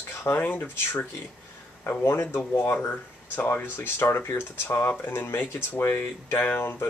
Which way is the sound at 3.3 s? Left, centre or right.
Left.